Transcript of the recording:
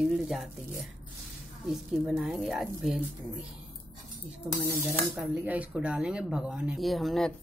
भीड़ जाती है। इसकी बनाएंगे आज भेल पूरी। इसको मैंने गरम कर लिया, इसको डालेंगे भगोने। ये हमने।